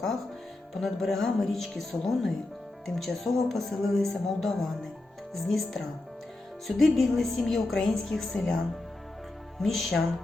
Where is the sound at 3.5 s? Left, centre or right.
Centre.